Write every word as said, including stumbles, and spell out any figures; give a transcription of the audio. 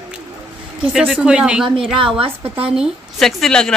कैसा सुन रहा होगा मेरा आवाज पता नहीं। सेक्सी लग रहा।